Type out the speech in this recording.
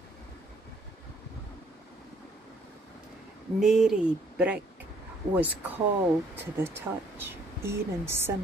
Naerie brick was cauld to the touch, een in simmer.